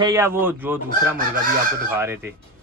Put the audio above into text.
या वो जो दूसरा मुर्गा भी आपको दिखा रहे थे।